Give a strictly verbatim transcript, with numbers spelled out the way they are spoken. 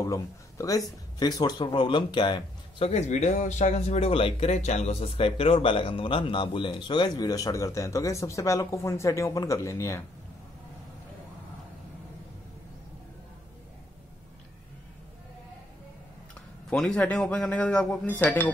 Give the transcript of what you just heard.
Problem. तो guys fix hotspot problem क्या है? So guys video start करने से वीडियो को लाइक करें, चैनल को सब्सक्राइब करें और बेल आइकन दबाना ना भूलें। So guys video start करते हैं। तो गाइस सबसे पहले आपको फोन की सेटिंग ओपन कर लेनी है। फोन की सेटिंग ओपन करने के बाद आपको अपनी सेटिंग।